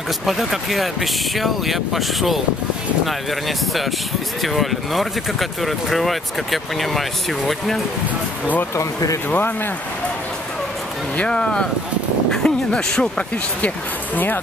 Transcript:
Господа, как я и обещал, я пошел на вернисаж фестиваля Нордика, который открывается, как я понимаю, сегодня. Вот он перед вами. Я не нашел практически ни